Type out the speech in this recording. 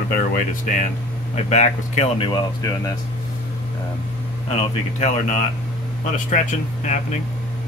A better way to stand. My back was killing me while I was doing this. I don't know if you can tell or not. A lot of stretching happening.